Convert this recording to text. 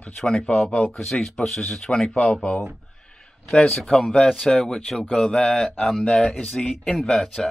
For 24 volt, because these buses are 24 volt. There's a converter which will go there, and there is the inverter.